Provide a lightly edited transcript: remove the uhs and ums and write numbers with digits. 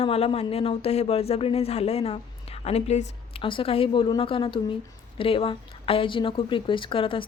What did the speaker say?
मला मान्य नव्हतं, हे बळजबरीने झालं आहे ना. आणि प्लीज असं काही बोलू नका ना तुम्ही. रेवा आयाजींना खूप रिक्वेस्ट करत असते.